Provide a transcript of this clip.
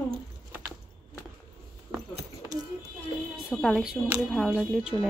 So কালেকশনগুলি ভালো লাগলে চলে।